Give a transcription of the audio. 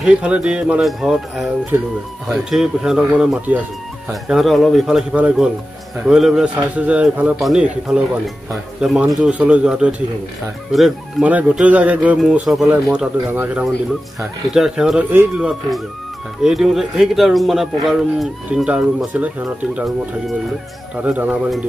সেইফালেদি মানে ঘৰত উঠিলোগৈ। উঠি সিহঁতক মানে মাতি আছোঁ। সিহঁতে অলপ ইফালে সিফালে গ'ল, গৈ লৈ পেলাই চাইছে যে ইফালে পানী, সিফালেও পানী, যে মানুহটোৰ ওচৰলৈ যোৱাটোৱে ঠিক হ'ব। গতিকে মানে গোটেই জাগে গৈ মোৰ ওচৰ পালে, মই তাতে দানা কেইটামান দিলোঁ। তেতিয়া সিহঁতক এই দিলোঁ আৰু ফ্ৰীকৈ। এই দিওঁতে এইকেইটা ৰুম মানে পকা ৰুম তিনিটা ৰুম আছিলে, সিহঁতক তিনিটা ৰুমত থাকিব দিলোঁ, তাতে দানা পানী।